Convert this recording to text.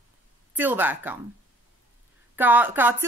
Cilvēkam. Kā